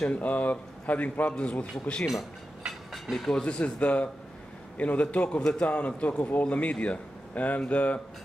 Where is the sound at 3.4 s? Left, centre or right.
Left.